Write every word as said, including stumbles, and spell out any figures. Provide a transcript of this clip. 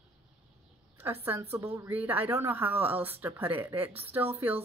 a sensible read. I don't know how else to put it. It still feels